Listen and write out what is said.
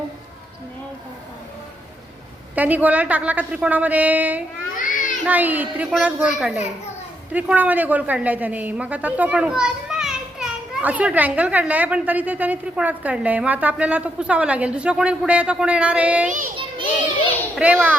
त्यांनी गोलाला टाकला का त्रिकोणामध्ये? नाही, त्रिकोणात गोल काढलाय. त्रिकोणामध्ये गोल काढलाय त्याने. मग आता तो पण असं ट्रँगल काढलाय, पण तरी ते त्याने त्रिकोणात काढलाय. मग आता आपल्याला तो पुसावा लागेल. दुसरं कोणी पुढे? आता कोण येणार आहे? रेवा.